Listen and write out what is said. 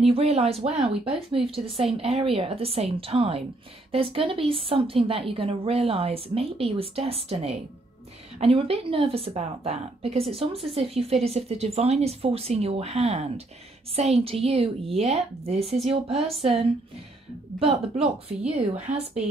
You realize, wow, we both moved to the same area at the same time. There's going to be something that you're going to realize maybe was destiny. And you're a bit nervous about that because it's almost as if you feel as if the divine is forcing your hand, saying to you, yeah, this is your person. But the block for you has been